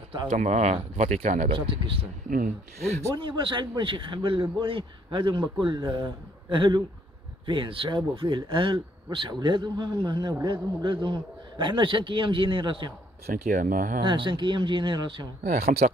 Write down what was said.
تم الفاتيكان هذا. Saint-Augustin. والبوني بس على البوني، شيخ حنبل البوني هذوما كل أهله فيه نساب وفيه الأهل، بس أولادهم هم هنا، أولادهم أولادهم. إحنا cinquième génération. Cinquième. Cinquième génération. خمسة.